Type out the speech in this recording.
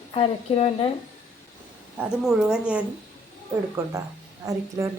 അര കിലോന്റെ അത് മുഴുവൻ ഞാൻ എടുക്കും കേട്ടോ. അര കിലോന്റെ.